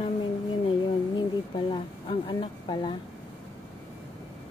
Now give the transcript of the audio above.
Namin yun na yun, hindi pala. Ang anak pala.